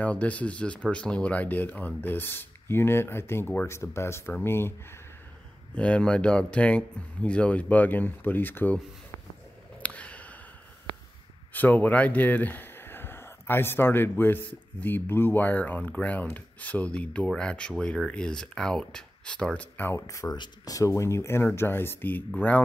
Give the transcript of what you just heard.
Now, this is just personally what I did on this unit. I think works the best for me. And my dog Tank, he's always bugging, but he's cool. So what I did, I started with the blue wire on ground. So the door actuator is out, starts out first. So when you energize the ground